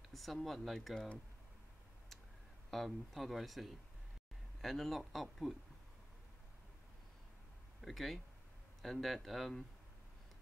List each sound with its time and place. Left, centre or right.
0.1 s speech: centre
0.9 s speech: centre
2.7 s speech: centre
7.8 s speech: centre